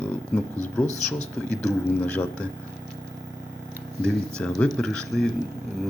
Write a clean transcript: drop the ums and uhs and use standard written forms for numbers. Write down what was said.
Кнопку сброс шосту і другу нажати. Дивіться, ви перейшли.